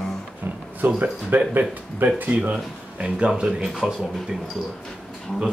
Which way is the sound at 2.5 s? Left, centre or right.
Right.